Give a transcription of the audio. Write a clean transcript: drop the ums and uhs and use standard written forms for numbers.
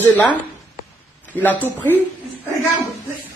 Là, il a tout pris. Regarde.